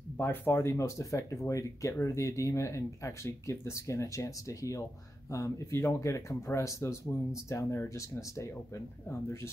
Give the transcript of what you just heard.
By far the most effective way to get rid of the edema and actually give the skin a chance to heal. If you don't get it compressed, those wounds down there are just going to stay open. There's just